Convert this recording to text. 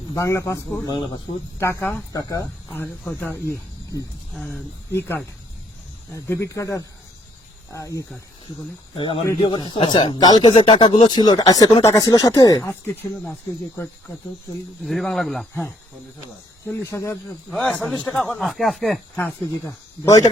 Bangla passport, Bangla passport, টাকা, টাকা, আর কয়টা ই card, debit card আর ই কার্ড, কি বলে? আমার ভিডিও করতেছো। আচ্ছা, কালকে যে টাকাগুলো ছিল, আজকে কোনো টাকা ছিল সাথে? আজকে ছিল না, আজকে যে কত 40 বাংলাগুলা। হ্যাঁ, 40,000। আজকে আজকে। হ্যাঁ, আজকে যেটা। কয় টাকা?